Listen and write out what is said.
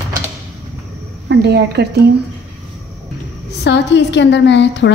अंडे ऐड करती हूँ। साथ ही इसके अंदर मैं थोड़ा